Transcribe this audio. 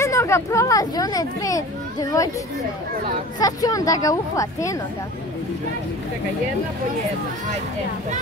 Eno ga prolazi one dve devojčice. Sad će on da ga uhvati, eno ga. Čekaj, jedna po jedna, ajde.